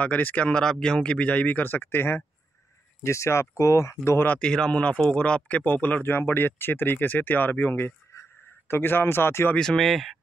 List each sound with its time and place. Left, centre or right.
0.0 s speech: left
0.5 s speech: centre; by 2.2 s left
3.0 s speech: left
4.0 s speech: left
4.4 s speech: centre; by 7.9 s left
8.1 s a sound: left
9.6 s speech: centre